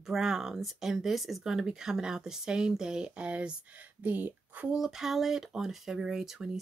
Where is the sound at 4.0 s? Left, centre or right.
Right.